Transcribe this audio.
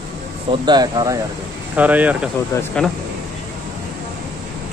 सौदा है 18,000 का। 18,000 का सौदा है इसका ना।